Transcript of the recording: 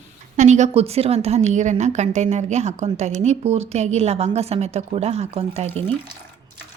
ನಾನೀಗ ಕುದಿಸಿರುವಂತಹ ನೀರನ್ನು ಕಂಟೈನರ್ಗೆ ಹಾಕ್ಕೊತಾ ಇದ್ದೀನಿ. ಪೂರ್ತಿಯಾಗಿ ಲವಂಗ ಸಮೇತ ಕೂಡ ಹಾಕ್ಕೊತಾ ಇದ್ದೀನಿ.